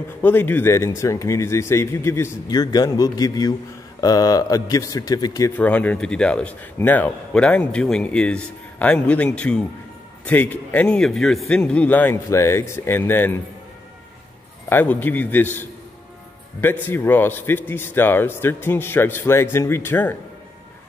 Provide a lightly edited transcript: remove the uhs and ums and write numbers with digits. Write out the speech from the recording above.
Well, they do that in certain communities. They say, if you give us your gun, we'll give you a gift certificate for $150. Now, what I'm doing is I'm willing to take any of your thin blue line flags, and then I will give you this Betsy Ross 50 stars, 13 stripes flags in return.